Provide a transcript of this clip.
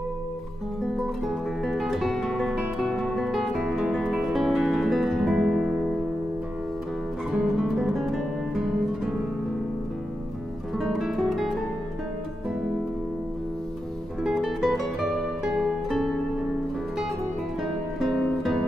(no speech)